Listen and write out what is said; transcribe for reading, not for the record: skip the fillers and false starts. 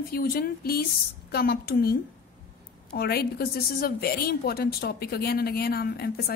Confusion, please come up to me. All right, because this is a very important topic. Again and again, I'm emphasizing.